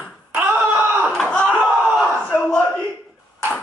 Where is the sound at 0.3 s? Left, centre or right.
Right.